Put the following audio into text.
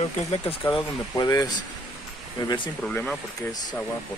Creo que es la cascada donde puedes beber sin problema porque es agua potable.